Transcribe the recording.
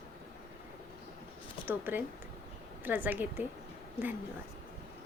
तोपर्यंत रजा घेते. धन्यवाद.